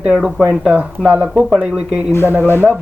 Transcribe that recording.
2.4 ಪಳೆಯುಳಿಕೆ ಇಂಧನಗಳನ್ನು.